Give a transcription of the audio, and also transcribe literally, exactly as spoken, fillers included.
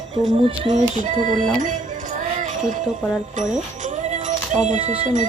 তরমুজ নিয়ে যুদ্ধ করলাম। যুদ্ধ করার পরে অবশেষে আমি।